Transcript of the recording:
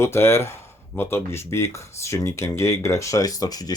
Skuter Motobisz Big z silnikiem GY6 130.